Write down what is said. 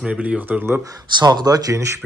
Mebeli yığdırılıb. Sağda geniş bir